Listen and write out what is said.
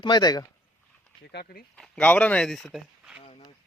माहित आहे का? हे काकडी. गावरान आहे दिसत आहे. हा.